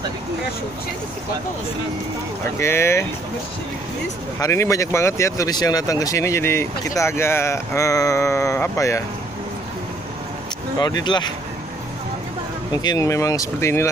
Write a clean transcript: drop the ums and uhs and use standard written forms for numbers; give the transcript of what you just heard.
Oke. Hari ini banyak banget ya turis yang datang ke sini, jadi kita agak apa ya? Crowded lah. Mungkin memang seperti inilah.